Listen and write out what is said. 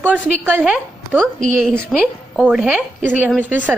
Vehicle है तो ये इसमें ओड है, इसलिए हम इसमें।